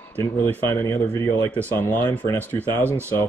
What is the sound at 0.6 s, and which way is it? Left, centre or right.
Speech, left.